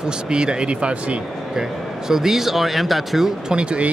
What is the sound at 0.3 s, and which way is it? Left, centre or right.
Speech, right.